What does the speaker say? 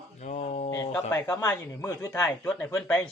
โอ้ นี่กลับไปกลับมาอยู่นี่ มื้อสุดท้ายจดให้เพิ่นไป